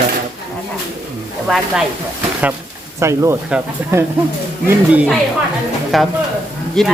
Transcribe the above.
จะว่าใส่เถอะ ครับใส่โลดครับ ยินดีครับยิน